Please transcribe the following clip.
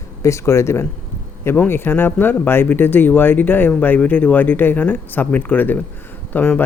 Paste করে দেবেন এবং এখানে আপনার বাইবিটের যে ইউআইডিটা এবং বাইবিটের ইউআইডিটা এখানে সাবমিট করে দেবেন। তো আমি